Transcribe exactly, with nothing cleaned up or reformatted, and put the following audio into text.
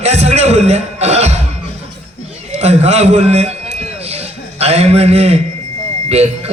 या सगळ्या बोलल्या. काय काय बोलले? आहे म्हणे. बेकार.